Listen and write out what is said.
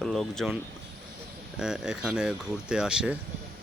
লোকজন এখানে ঘুরতে আসে।